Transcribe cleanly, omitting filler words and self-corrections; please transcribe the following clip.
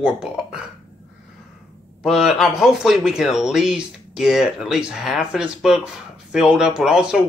Book. But hopefully we can at least get at least half of this book filled up. But also